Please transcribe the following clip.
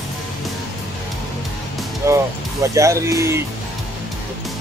Tuh, dua jari.